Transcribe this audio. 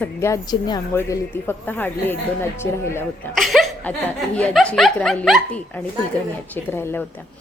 सगळ्या आजींनी आंघोळ केली ती, फक्त हार्डली एक दोन आजी राहिल्या होत्या. आता ही आजी एक राहिली होती आणि कुलकर्णी आजी एक राहिल्या होत्या.